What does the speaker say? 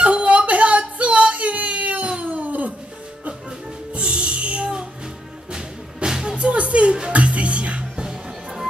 我欲按怎样？按怎是？较细声。